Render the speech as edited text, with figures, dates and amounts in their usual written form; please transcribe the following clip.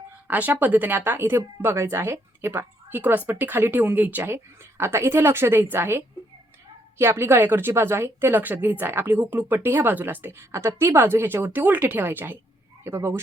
अशा पद्धतीने आता इथे बघायचं आहे. हे पहा, ही क्रॉसपट्टी खाली ठेवून घ्यायची आहे. आता इथे लक्ष द्यायचं आहे, ही आपली गळ्याकडची बाजू आहे ते लक्षात घ्यायचं आहे. आपली हुकलूक पट्टी ह्या बाजूला असते. आता ती बाजू ह्याच्यावरती उलटी ठेवायची आहे. हे पहा, बघू.